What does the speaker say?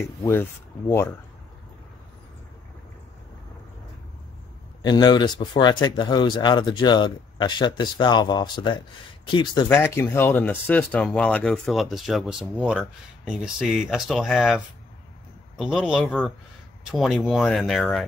With water. And notice before I take the hose out of the jug, I shut this valve off, so that keeps the vacuum held in the system while I go fill up this jug with some water. And you can see I still have a little over 21 in there right